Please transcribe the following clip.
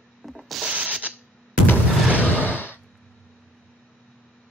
(no speech)